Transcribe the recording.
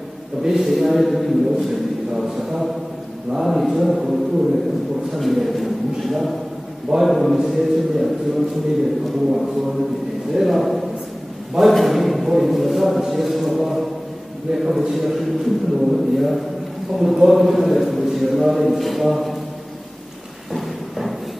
Ka beisei aia tamin lo sawi dik zau sak a, hla a nih chuan a phuahtu leh an phuah chhan leh kum min hrilh a, Bible ni se chumi ah chuan chumi lehkhabu ah chuan a ti thei zel a. Bible hi vawi engemaw zat a chhiar chhuak a, lehkhabu chhiar hrim hrim a nuam a ti a, a mut dawn pawhin a lehkhabu chhiar lai a inchhawp a.